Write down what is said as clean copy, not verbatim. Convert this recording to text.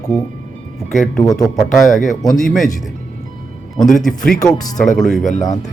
ಪುಕೆಟು ಅಥವಾ ಪಟಾಯಾಗೆ ಒಂದು ಇಮೇಜ್ ಇದೆ, ಒಂದು ರೀತಿ ಫ್ರೀಕೌಟ್ ಸ್ಥಳಗಳು ಇವೆಲ್ಲ ಅಂತ.